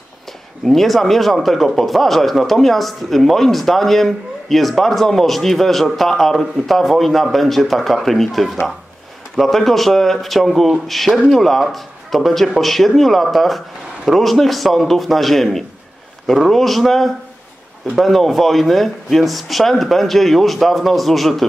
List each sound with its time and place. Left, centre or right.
0.7 s speech: centre